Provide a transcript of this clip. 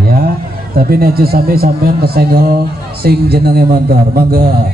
Ya, tapi nek sampai sampean kesenggol sing jenenge motor, monggo.